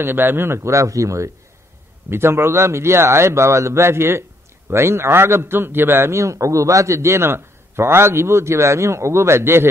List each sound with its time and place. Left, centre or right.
0.0 s a man's voice: right
2.0 s a man's voice: right